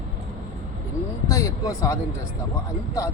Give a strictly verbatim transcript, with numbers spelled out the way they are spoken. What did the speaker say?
ఎంత ఎక్కువ సాధన చేస్తామో అంత.